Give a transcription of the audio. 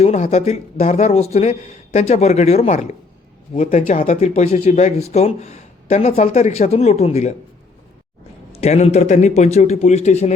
येऊन हातातील धारदार वस्तूने त्यांच्या बरगडीवर मारले व त्यांच्या हातातील पैशाची बॅग हिसकावून त्यांना चालत्या रिक्षातून लोटून दिलं. त्यानंतर त्यांनी पंचवटी पोलीस स्टेशन.